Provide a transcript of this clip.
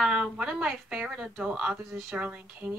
One of my favorite adult authors is Sherrilyn Kenyon.